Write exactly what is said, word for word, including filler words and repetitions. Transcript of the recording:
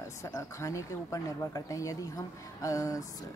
खाने के ऊपर निर्भर करते हैं। यदि हम।